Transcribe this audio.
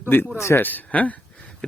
শেষ। হ্যাঁ।